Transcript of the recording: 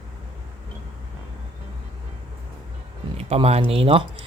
ประมาณนี้เนาะ